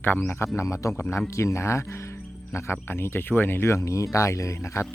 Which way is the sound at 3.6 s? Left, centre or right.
Left.